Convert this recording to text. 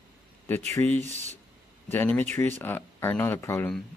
The trees, the enemy trees are not a problem.